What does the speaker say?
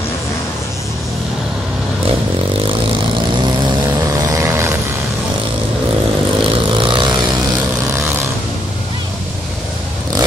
(no speech)